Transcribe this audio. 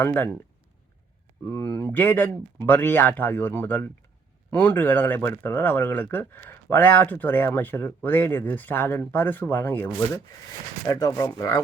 Nandan, Jaden பர்ரியாட் ஆகியோர் முதல் 3 இடங்களை பிடித்தனர். அவர்களுக்கு விளையாட்டுத்துறை அமைச்சர் உதயநிதி ஸ்டாலின் பரிசு வழங்கிய போது அப்புறம்.